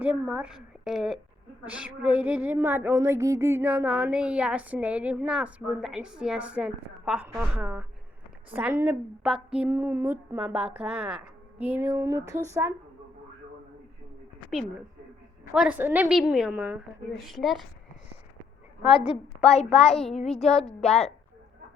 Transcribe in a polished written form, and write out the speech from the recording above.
Var. Şifrelerim var. Ona giydiğinden nane yersin. Elif nasıl bundan istiyorsun? Ha ha ha. Sen de bak giyimi unutma bak ha. Giyimi unutursan bilmiyorum. Orası ne bilmiyorum arkadaşlar. Hadi bay bay, video gel.